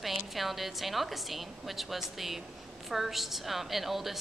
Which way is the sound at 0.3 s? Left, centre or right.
Centre.